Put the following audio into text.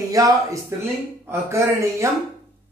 स्त्रीलिंग, अकरणीयम।